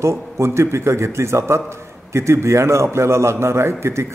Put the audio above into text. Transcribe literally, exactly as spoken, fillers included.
कोणती पिकं घेतली जातात, किती बियाणं आपल्याला लागणार आहे, किती.